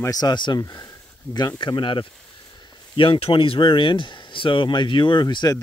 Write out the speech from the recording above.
I saw some gunk coming out of Young 20's rear end. So my viewer who said